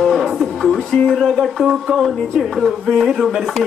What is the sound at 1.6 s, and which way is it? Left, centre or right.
Music, centre.